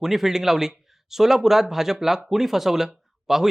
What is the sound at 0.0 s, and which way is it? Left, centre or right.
Speech, centre.